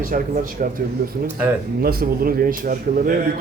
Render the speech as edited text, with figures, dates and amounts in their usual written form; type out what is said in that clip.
Şarkılar çıkartıyor biliyorsunuz. Evet. Nasıl buldunuz yeni şarkıları? Bir